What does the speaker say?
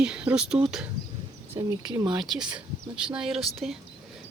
Ростуть. Це мій кліматіс починає рости.